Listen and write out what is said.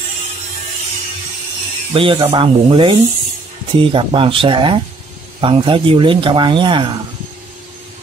Bây giờ các bạn muốn lên thì các bạn sẽ bằng theo chiều lên các bạn nha.